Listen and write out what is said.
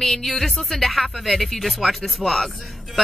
You just listen to half of it if you just watch this vlog.